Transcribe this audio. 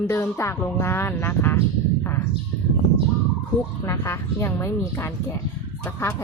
เดิมๆจากโรงงานนะคะค่ะ ทุกนะคะยังไม่มีการแกะสภาพ